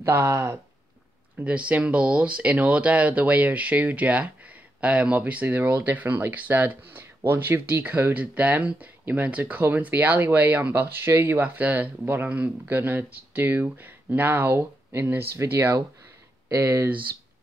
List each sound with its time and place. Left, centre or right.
0.0 s speech: right
1.4 s speech: centre